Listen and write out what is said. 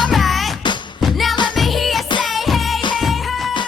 Now let me hear you say, hey, hey, hey.